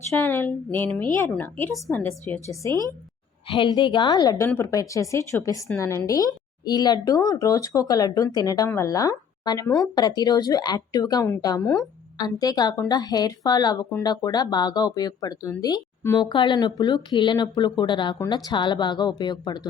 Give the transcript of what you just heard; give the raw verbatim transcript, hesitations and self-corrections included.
Channel. నేను మీ అరుణ. ఈరోజు మన రెసిపీ వచ్చేసి హెల్తీగా లడ్డూని ప్రిపేర్ చేసి చూపిస్తున్నానండి. ఈ లడ్డు రోజుకొక లడ్డూని తినడం వల్ల మనము ప్రతిరోజు యాక్టివ్గా ఉంటాము. అంతేకాకుండా హెయిర్ ఫాల్ అవ్వకుండా కూడా బాగా ఉపయోగపడుతుంది. మోకాళ్ళ నొప్పులు, కీళ్ళ నొప్పులు కూడా రాకుండా చాలా బాగా ఉపయోగపడుతుంది.